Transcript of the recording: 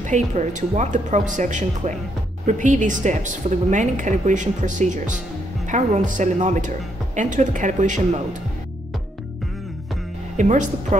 Paper to wipe the probe section clean. Repeat these steps for the remaining calibration procedures. Power on the salinometer. Enter the calibration mode. Immerse the probe